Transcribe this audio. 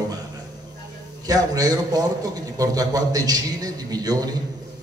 Romana, che ha un aeroporto che gli porta qua decine di milioni.